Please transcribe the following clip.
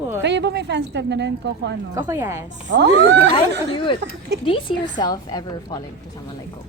Kayo ba may fans club na rin, Coco ano? Coco, yes. Oh! Ay, cute. Do you see yourself ever falling for someone like Coco?